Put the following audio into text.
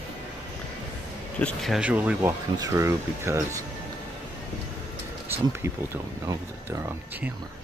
Just casually walking through because some people don't know that they're on camera.